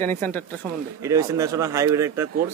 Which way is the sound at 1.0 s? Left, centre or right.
Centre.